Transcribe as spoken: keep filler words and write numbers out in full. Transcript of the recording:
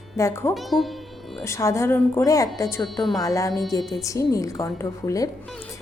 দেখো, খুব সাধারণ করে একটা ছোট্ট মালা আমি গেঁথেছি নীলকণ্ঠ ফুলের।